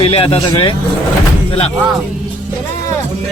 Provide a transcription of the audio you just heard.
पहिले आता सगळे चला.